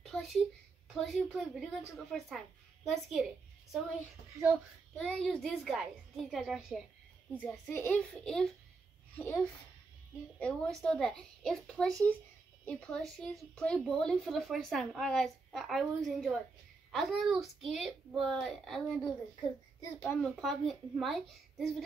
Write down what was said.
Plushie play video games for the first time. Let's get it. So they're gonna use these guys. These guys right here. These guys. See, if it was still there. If plushies play bowling for the first time. Alright guys, I always enjoy. I was gonna do skip, but I'm gonna do this because this I'm gonna probably this video.